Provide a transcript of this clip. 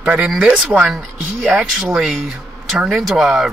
But in this one, he actually turned into a